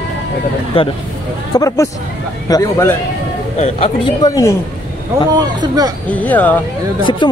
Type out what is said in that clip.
Enggak ada. Ke perpus? Dia mau balik. Aku di Jepang ini. Kamu mau sip nggak? Iya. Sip tuh.